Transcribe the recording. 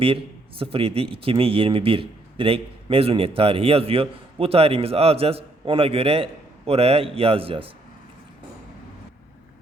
1 07 2021 direkt mezuniyet tarihi yazıyor. Bu tarihimizi alacağız. Ona göre oraya yazacağız.